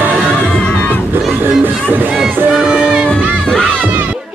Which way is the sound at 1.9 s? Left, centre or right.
Right.